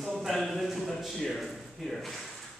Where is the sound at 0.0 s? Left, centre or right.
Centre.